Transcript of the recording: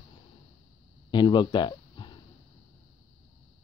And work that.